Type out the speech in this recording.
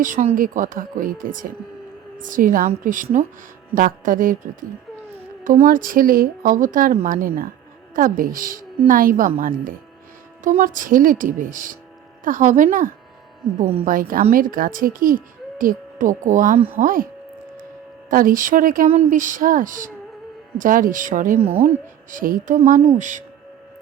সঙ্গে কথা কহিতেছেন। শ্রীরামকৃষ্ণ ডাক্তারের প্রতি, তোমার ছেলে অবতার মানে না, তা বেশ, নাই বা মানলে। তোমার ছেলেটি বেশ, তা হবে না? বোম্বাই আমের গাছে কি টোকো আম হয়? তার ঈশ্বরে কেমন বিশ্বাস! যার ঈশ্বরে মন, সেই তো মানুষ।